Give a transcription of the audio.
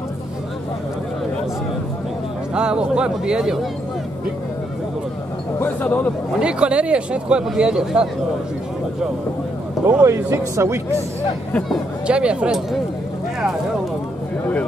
Šta je ovo, ko je pobijedio? Ko je sad ovdje? Pa niko ne riješi, ko je pobijedio, šta? Ovo je iz X-a u X. Gdje mi je Fred?